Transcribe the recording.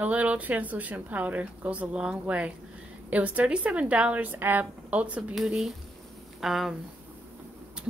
A little translucent powder goes a long way. It was $37 at Ulta Beauty.